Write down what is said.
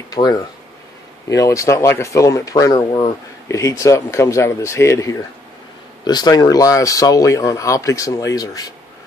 Printer. You know, it's not like a filament printer where it heats up and comes out of this head here. This thing relies solely on optics and lasers.